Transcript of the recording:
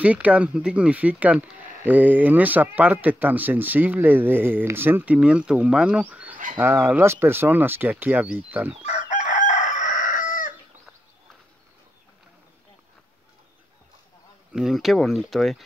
Dignifican en esa parte tan sensible del sentimiento humano a las personas que aquí habitan. Miren qué bonito, ¿eh?